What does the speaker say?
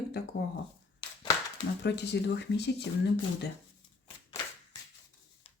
Такого на протязі 2 місяців не буде.